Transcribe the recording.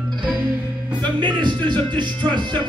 The ministers of distrust.